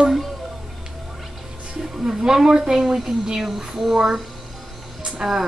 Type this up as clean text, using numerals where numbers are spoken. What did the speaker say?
We have one more thing we can do before.